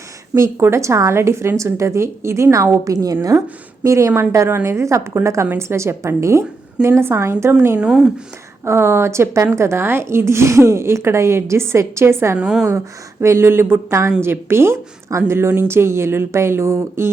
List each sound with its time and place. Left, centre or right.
0.3 s a woman's voice: right
7.8 s speech: centre
8.6 s a woman's voice: right
12.4 s speech: centre
13.2 s a woman's voice: right